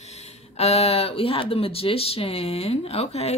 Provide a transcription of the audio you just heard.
We have the Magician. Okay.